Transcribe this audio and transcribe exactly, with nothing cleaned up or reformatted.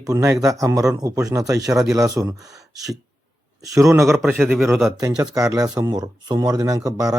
पुन्हा एकदा आमरण उपोषणाचा इशारा दिला असून शि शिरूर नगर परिषदेविरोधात त्यांच्याच कार्यालयासमोर सोमवार दिनांक बारा.